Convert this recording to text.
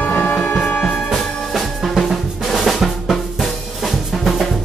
(no speech)